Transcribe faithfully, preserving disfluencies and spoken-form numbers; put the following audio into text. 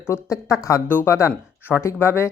প্রত্যেকটা খাদ্য উপাদান সঠিকভাবে।